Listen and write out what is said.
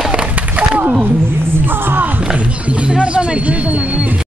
Oh, I forgot about my bruise on my hand.